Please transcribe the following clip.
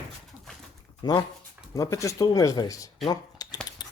No, no przecież tu umiesz wejść. No.